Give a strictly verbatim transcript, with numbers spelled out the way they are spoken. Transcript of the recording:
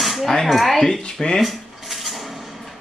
I ain't no bitch, man.